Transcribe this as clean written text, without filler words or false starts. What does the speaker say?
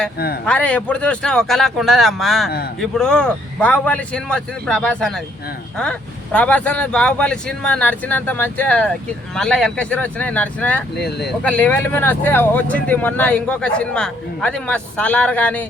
అరే ఎప్పుడు చూసినా ఒకలాగా ఉండదమ్మా. ఇప్పుడు బాహుబలి సినిమా వచ్చింది ప్రభాస్ అన్నది. ప్రభాస్ అన్నది బాహుబలి సినిమా నడిచినంత మంచిగా మళ్ళీ వెనకసిరి వచ్చినాయి, నడిచినాయా? లేదు. ఒక లెవెల్ మీద వస్తే వచ్చింది మొన్న ఇంకొక సినిమా, అది మా సలార్ గాని.